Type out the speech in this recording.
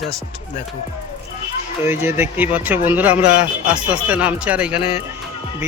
Just দেখো। তো এই যে দেখতেই পাচ্ছ বন্ধুরা, আমরা আস্তে আস্তে নামছি। আর এখানে।